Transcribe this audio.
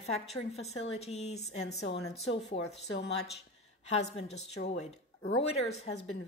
Manufacturing facilities and so on and so forth. So much has been destroyed. Reuters has been